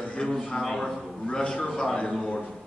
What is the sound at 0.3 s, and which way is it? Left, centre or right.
Speech, centre.